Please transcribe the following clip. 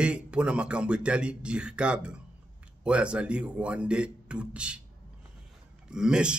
Mpona makambo etali Dircab oyo Azali rwandais tutsi.